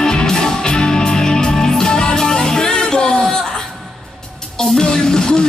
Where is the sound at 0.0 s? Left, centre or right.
Left.